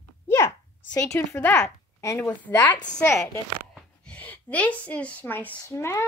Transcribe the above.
Yeah, stay tuned for that. And with that said, this is my Smash.